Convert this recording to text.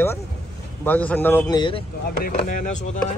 बाकी संडा अपने ये रे। तो आप देखो नया नया सौदा है।